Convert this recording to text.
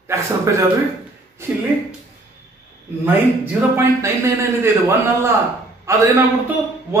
ಯಾಕೆ ಸರ್ಪ್ರೈಸ್ ಆದ್ರಿ? ಇಲ್ಲಿ 0.999 ಇದೆ, ಇದು 1 ಅಲ್ಲ. ಅದು ಏನಾಗ್ಬಿಡ್ತು?